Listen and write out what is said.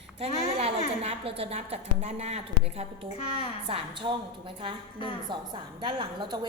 ถ้างั้นเวลาเราจะนับเราจะนับจากทางด้านหน้าถูกไหมคะคุณตุ๊ก ค่ะ สามช่องถูกไหมคะหนึ่งสองสามด้านหลังเราจะเว้น